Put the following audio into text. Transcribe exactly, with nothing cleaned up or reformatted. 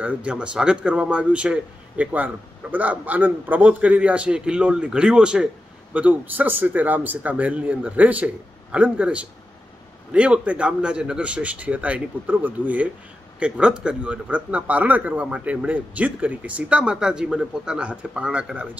અયોધ્યામાં સ્વાગત કરવામાં આવ્યું છે. એકવાર બધા આનંદ પ્રમોદ કરી રહ્યા છે, કિલ્લોલની ઘડીઓ છે, બધું સરસ રીતે રામ સીતા મહેલની અંદર રહે છે, આનંદ કરે છે. અને એ વખતે ગામના જે નગરશ્રેષ્ઠી હતા એની પુત્રવધુએ કંઈક વ્રત કર્યું અને વ્રતના પારણા કરવા માટે એમણે જીદ કરી કે સીતા માતાજી મને પોતાના હાથે પારણા કરાવે.